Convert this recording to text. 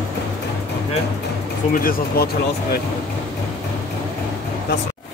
Okay. Somit ist das Bauteil ausgerechnet. Das.